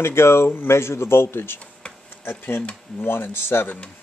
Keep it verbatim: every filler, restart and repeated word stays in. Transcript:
I'm going to go measure the voltage at pin one and seven.